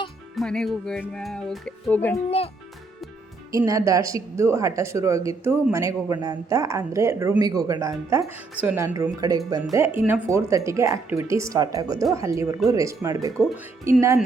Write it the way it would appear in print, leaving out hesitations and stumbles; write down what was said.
ಮನೆಗೆ ಹೋಗೋಣ. ಓಕೆ, ಹೋಗೋಣ. ಇನ್ನು ದಾರ್ಶಿಕ್ದು ಆಟ ಶುರು ಆಗಿತ್ತು, ಮನೆಗೆ ಹೋಗೋಣ ಅಂತ, ಅಂದರೆ ರೂಮಿಗೆ ಹೋಗೋಣ ಅಂತ. ಸೊ ನಾನು ರೂಮ್ ಕಡೆಗೆ ಬಂದೆ. ಇನ್ನು 4:30ಗೆ ಆ್ಯಕ್ಟಿವಿಟಿ ಸ್ಟಾರ್ಟ್ ಆಗೋದು, ಅಲ್ಲಿವರೆಗೂ ರೆಸ್ಟ್ ಮಾಡಬೇಕು. ಇನ್ನು.